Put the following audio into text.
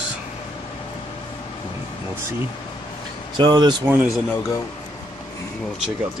We'll see. So this one is a no-go. We'll check out the